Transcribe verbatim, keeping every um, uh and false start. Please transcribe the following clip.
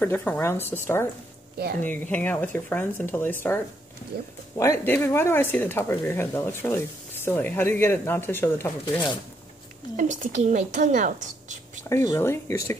For different rounds to start? Yeah. And you hang out with your friends until they start? Yep. Why, David, why do I see the top of your head? That looks really silly. How do you get it not to show the top of your head? I'm sticking my tongue out. Are you really? You're sticking